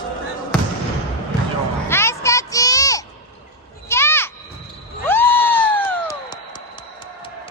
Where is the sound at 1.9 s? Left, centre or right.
Centre.